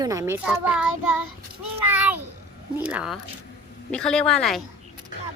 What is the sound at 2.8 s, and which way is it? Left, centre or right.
A man's voice, centre.